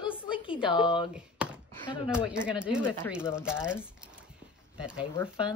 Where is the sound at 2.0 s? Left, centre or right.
Centre.